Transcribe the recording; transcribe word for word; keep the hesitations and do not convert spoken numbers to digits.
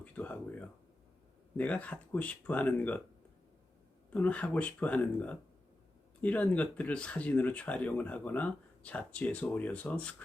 기도 하고요. 내가 갖고 싶어 하는 것 또는 하고 싶어 하는 것, 이런 것들을 사진으로 촬영을 하거나 잡지에서 오려서.